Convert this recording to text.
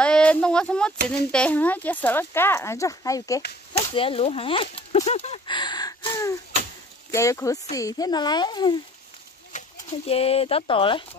Nó có什么技能的哈？就说了干，这还有个，他直接录哈，这有可惜，天哪来，这到到了。